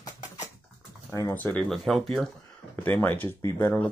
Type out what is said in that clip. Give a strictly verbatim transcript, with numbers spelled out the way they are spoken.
I ain't gonna say they look healthier, but they might just be better looking.